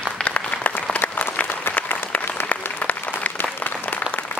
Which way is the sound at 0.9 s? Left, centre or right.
Left.